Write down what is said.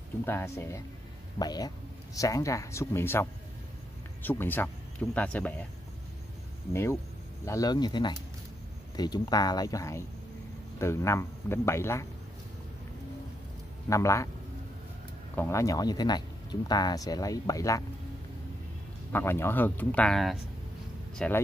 Chúng ta sẽ bẻ sáng ra, xúc miệng xong. Xúc miệng xong chúng ta sẽ bẻ. Nếu lá lớn như thế này thì chúng ta lấy cho Hải từ 5 đến 7 lá, 5 lá. Còn lá nhỏ như thế này chúng ta sẽ lấy 7 lá, hoặc là nhỏ hơn chúng ta sẽ lấy.